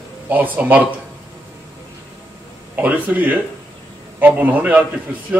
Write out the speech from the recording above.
असमर्थ है और इसलिए अब उन्होंने आर्टिफिशियल।